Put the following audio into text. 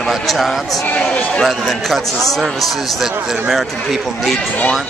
About jobs rather than cuts of services that the American people need and want.